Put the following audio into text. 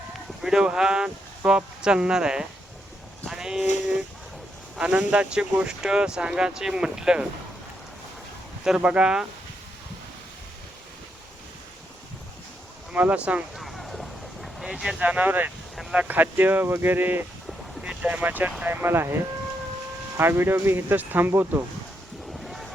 Video हा top चालणार आहे. आणि आनंदाची गोष्ट सांगायची म्हटलं तर बघा, तुम्हाला सांगतो, हे जे जनावर आहेत त्यांना खाद्य वगैरे हे टायमाच्या टायमाला आहे. हा व्हिडिओ मी इथंच थांबवतो.